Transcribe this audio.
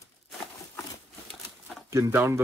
Getting down to the